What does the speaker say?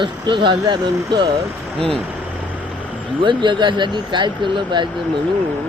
नष्ट झाल्यानंतर जीवन जगासाठी काय केलं पाहिजे म्हणून.